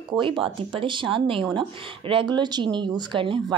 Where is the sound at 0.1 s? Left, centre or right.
Right.